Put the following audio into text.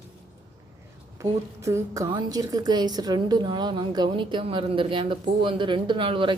பூத்து காஞ்சிருக்கு கைஸ். 2 நாளாக நான் கவனிக்காமல் இருந்திருக்கேன். அந்த பூ வந்து 2 நாள் வரை.